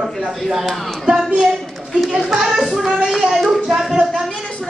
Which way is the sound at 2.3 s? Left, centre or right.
Centre.